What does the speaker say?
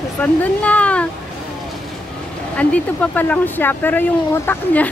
Andun na. Andito pa lang siya, pero yung utak niya.